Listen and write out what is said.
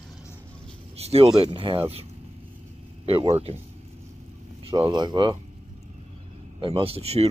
Still didn't have it working. So I was like, well, they must have chewed